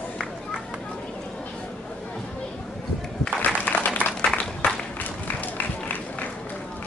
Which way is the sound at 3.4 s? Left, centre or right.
Left.